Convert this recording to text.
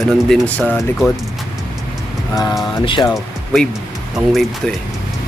Ganun din sa likod. Ano siya, wave, pang wave to eh.